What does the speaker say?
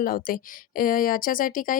लावते. याच्यासाठी काही.